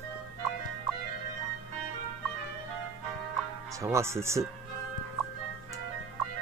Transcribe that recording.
强化10次。